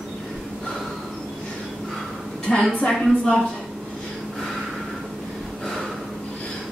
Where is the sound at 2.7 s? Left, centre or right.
Centre.